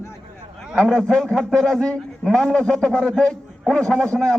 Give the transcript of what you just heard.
আমরা জেল খাটতে রাজি, মামলা যত পারে দেখ, কোনো সমস্যা নাই।